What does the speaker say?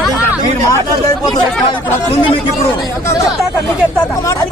మీరు మాట్లాడితే అయిపోతుంది. ఇప్పుడు అట్లుంది మీకు ఇప్పుడు. చెప్తాక, మీకు చెప్తాక.